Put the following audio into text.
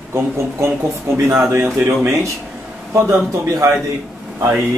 Como combinado aí anteriormente, rodando Tomb Raider aí.